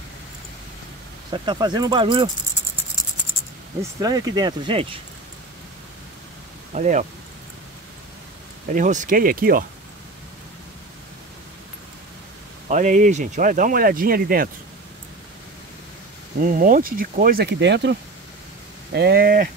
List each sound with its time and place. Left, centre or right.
1.3 s speech: centre
4.0 s speech: centre
6.7 s speech: right
8.7 s speech: right
12.6 s speech: right
16.4 s speech: right